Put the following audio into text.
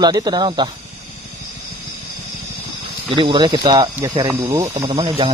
Tadi tenang tah. Jadi ularnya kita geserin dulu teman-teman ya, jangan.